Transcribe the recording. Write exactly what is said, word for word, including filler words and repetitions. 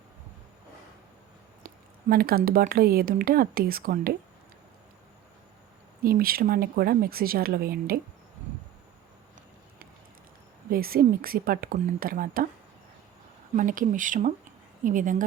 మనకు అందుబాటులో ఏది ఉంటే అది తీసుకోండి. ఈ మిశ్రమాన్ని కూడా మిక్సీ జార్లో వేయండి. వేసి మిక్సీ పట్టుకున్న తర్వాత మనకి మిశ్రమం ఈ విధంగా.